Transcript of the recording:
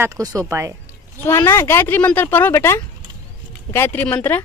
रात को सो पाए। सुहाना गायत्री मंत्र पढ़ो बेटा, गायत्री मंत्र।